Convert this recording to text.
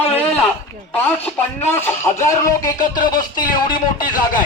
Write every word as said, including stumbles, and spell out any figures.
वेळेला पाच पन्नास हजार लोक एकत्र बसतील एवढी मोठी जागा आहे.